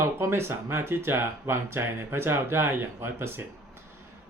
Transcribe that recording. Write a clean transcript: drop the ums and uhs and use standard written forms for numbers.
เราก็ไม่สามารถที่จะวางใจในพระเจ้าได้อย่าง100%